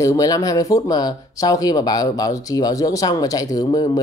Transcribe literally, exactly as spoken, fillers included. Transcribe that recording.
Thử mười lăm hai mươi phút mà sau khi mà bảo bảo trì bảo dưỡng xong mà chạy thử.